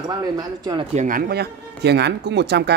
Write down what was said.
Các bác lên mã cho là thìa ngắn quá nhá. Thìa ngắn cũng 100k.